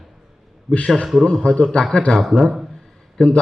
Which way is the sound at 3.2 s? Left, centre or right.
Centre.